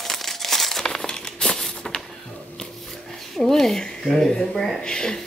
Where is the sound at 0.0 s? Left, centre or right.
Centre.